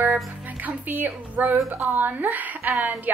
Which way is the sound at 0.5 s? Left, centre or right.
Right.